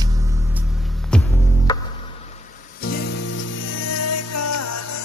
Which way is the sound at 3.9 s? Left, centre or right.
Left.